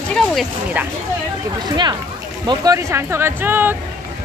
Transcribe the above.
찍어보겠습니다. 이렇게 보시면 먹거리 장터가 쭉.